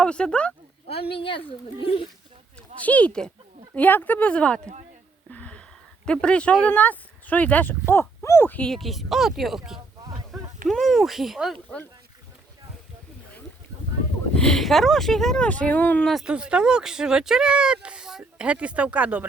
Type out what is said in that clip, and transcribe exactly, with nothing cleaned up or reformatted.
Сюди? Он меня завалил. Чий ти? Як тебе звати? Ти прийшов до нас? Що йдеш? О, мухи якісь. От йолки. Мухи. Он, он... Хороший, хороший. У нас тут ставок, очерет. Геть і ставка добре.